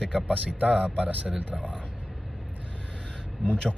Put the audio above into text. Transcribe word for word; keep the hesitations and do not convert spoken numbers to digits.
Capacitada para hacer el trabajo. Muchos.